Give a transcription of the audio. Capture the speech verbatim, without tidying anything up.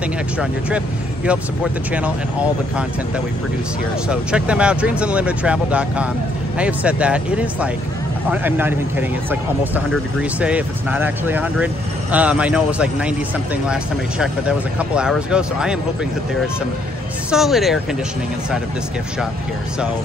Extra on your trip. You help support the channel and all the content that we produce here. So check them out, dreams unlimited travel dot com. I have said that. It is like, I'm not even kidding, it's like almost a hundred degrees today, if it's not actually a hundred. Um, I know it was like ninety something last time I checked, but that was a couple hours ago. So I am hoping that there is some solid air conditioning inside of this gift shop here. So.